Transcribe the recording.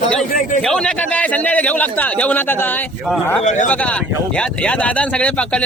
घेऊ नका काय, संध्याकाळी घेऊ लागता, घेऊ नका काय. हे बघा, या दादा सगळे पकडले.